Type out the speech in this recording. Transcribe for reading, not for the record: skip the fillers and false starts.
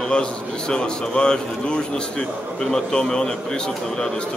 Dolazi iz Brisela sa važne dužnosti, prema tome ona je prisutna u radu.